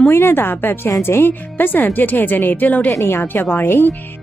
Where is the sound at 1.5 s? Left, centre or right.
Left.